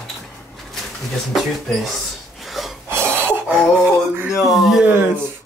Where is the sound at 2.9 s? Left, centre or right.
Right.